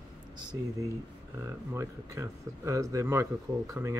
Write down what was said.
See the microcoil coming